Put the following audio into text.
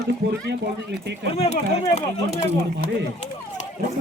வந்து பொறுமையா குழந்தைங்களை டேக் ஓடுமாறு.